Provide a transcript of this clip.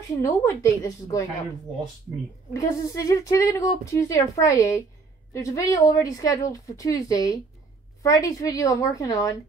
Actually know what date this is going up. Kind of lost me. Because it's either going to go up Tuesday or Friday. There's a video already scheduled for Tuesday. Friday's video I'm working on.